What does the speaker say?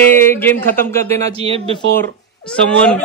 Game खत्म कर देना चाहिए बिफोर समवन।